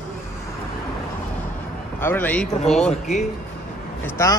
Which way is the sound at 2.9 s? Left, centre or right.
Left.